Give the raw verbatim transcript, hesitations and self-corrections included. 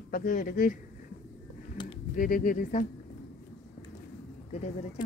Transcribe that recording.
ぐるぐる。ぐるぐるさん。ぐるぐるちゃん。